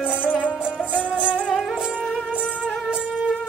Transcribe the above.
(no speech)